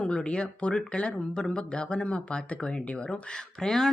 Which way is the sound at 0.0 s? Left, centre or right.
Left.